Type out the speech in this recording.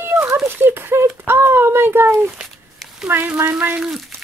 Habe ich gekriegt. Oh mein Gott. Mein.